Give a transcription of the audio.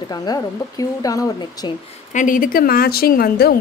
இருக்காங்க. ரொம்ப க்யூட்டான ஒரு neck chain. And இதுக்கு மேட்சிங் வந்து.